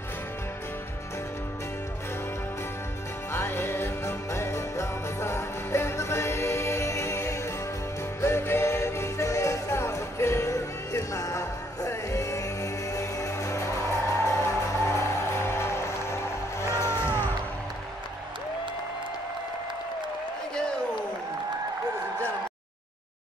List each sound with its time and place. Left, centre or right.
3.3 s music: left